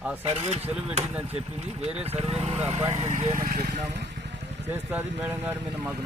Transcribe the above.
ఆ సర్వేర్ సెలవు పెట్టిందని చెప్పింది. వేరే సర్వేర్ కూడా అపాయింట్మెంట్ చేయమని చెప్పినాము, చేస్తుంది మేడం గారు. మీద మాకు.